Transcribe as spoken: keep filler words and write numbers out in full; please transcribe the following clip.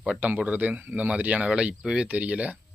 பட்டம் போடுறது, இந்த மாதிரியான வேலை இப்போவே தெரியலை.